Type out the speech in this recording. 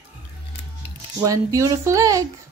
One beautiful egg.